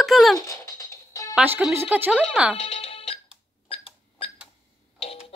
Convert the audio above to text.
Bakalım. Başka müzik açalım mı?